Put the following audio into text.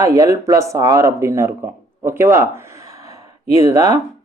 L plus R அப்படின்னு இருக்கும். ஓகேவா? இதுதான்.